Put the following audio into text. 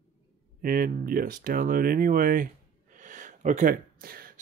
And yes, download anyway. Okay.